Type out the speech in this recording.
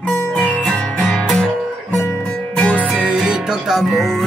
Você tanta amor.